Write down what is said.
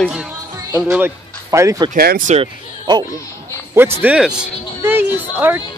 And they're like fighting for cancer. Oh, what's this? These are